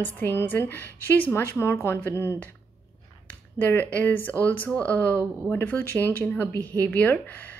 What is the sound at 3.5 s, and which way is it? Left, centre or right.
A woman's voice, left.